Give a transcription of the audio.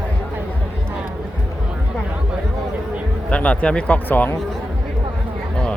จักล่ะเที่ยมีก๊อกสอง เออ